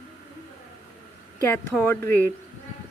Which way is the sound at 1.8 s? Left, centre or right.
Centre.